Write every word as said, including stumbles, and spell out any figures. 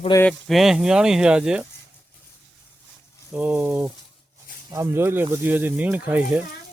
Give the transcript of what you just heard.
આપણે એક ભેંસ જાણી છે આજે, તો આમ જોઈ લે, બધી હજી નીણ ખાય છે.